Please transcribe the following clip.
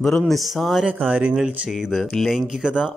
വെറും നിസ്സാര കാര്യങ്ങൾ ചെയ്ത് ലൈംഗികത